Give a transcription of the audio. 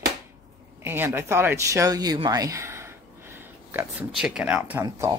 And I thought I'd show you my, got some chicken out to unthaw.